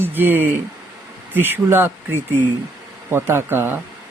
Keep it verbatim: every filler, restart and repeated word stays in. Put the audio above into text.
যে ত্রিশূলাকৃতি পতাকা।